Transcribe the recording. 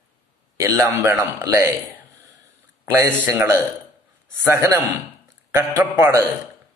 എല്ലാം വേണം അല്ലേ? ക്ലേശങ്ങള്, സഹനം, കഷ്ടപ്പാട്.